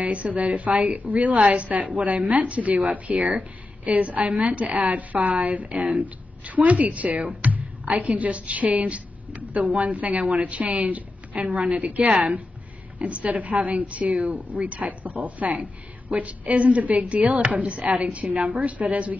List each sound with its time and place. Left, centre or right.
0.0 s a woman's voice: right